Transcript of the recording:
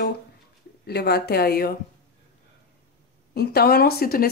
Eu levar até aí, ó. Então, eu não sinto